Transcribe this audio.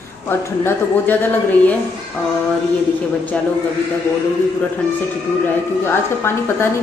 और ठंडा तो बहुत ज़्यादा लग रही है। और ये देखिए बच्चा लोग अभी तक वो लोग भी पूरा ठंड से ठिठुर रहा है, क्योंकि आज का पानी पता नहीं।